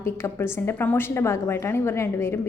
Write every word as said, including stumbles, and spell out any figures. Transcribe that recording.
കപ്പിൾസിന്റെ പ്രൊമോഷന്റെ ഭാഗമായിട്ടാണ് ഇവർ രണ്ടുപേരും.